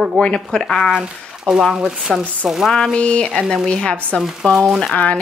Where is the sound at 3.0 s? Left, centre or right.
Left.